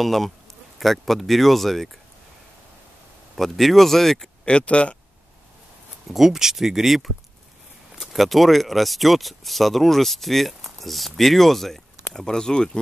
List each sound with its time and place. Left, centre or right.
0.0 s speech: centre
3.3 s speech: centre
4.5 s speech: left
6.1 s speech: centre